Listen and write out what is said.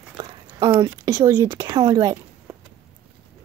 It shows you the calendar.